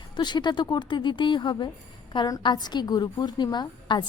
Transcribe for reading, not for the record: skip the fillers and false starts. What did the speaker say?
তো সেটা তো করতে দিতেই হবে, কারণ আজকে গুরু পূর্ণিমা, আজ।